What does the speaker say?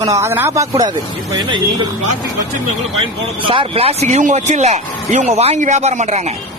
அதை நான் பார்க்க கூடாது. இப்ப என்ன இவங்க பிளாஸ்டிக் வச்சிருந்தவங்களுக்கு ஃபைன் போடக்கூடாது? சார், பிளாஸ்டிக் இவங்க வச்சு இல்ல, இவங்க வாங்கி வியாபாரம் பண்றாங்க.